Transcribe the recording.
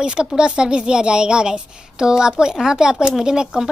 इसका पूरा सर्विस दिया जाएगा गाइस। तो आपको यहाँ पे आपको एक मिडिल में।